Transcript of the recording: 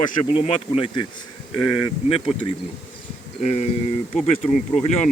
Важче було матку знайти, не потрібно. По-бистрому прогляну.